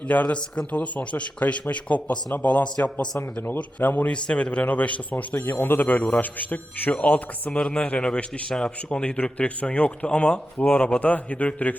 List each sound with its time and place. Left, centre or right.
0.1 s speech: left
4.1 s speech: left
5.3 s speech: left
10.6 s speech: left